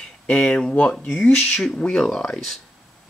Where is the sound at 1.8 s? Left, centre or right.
Centre.